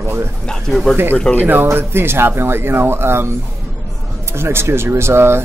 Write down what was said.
About it. Nah, dude, we're totally good. Things happen. Like, there's no excuse. It was.